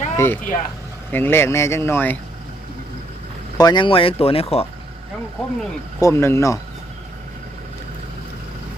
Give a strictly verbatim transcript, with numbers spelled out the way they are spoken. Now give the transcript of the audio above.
พี่ เทีย ยังแรกแน่จังหน่อย พอยังง่วยจักตัวในขอก ยังคมหนึ่ง โคมหนึ่งเนาะ